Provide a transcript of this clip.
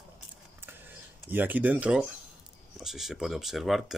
Y aquí dentro, no sé si se puede observar,